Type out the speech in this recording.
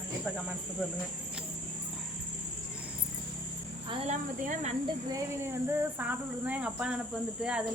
கண்டிப்பாக கமெண்ட்ஸ் சொல்லுங்கள். அதெல்லாம் பார்த்தீங்கன்னா நண்டு கிரேவி வந்து சாப்பிட்டுட்டு இருந்தேன். எங்கள் அப்பா நினப்பு வந்துட்டு அது.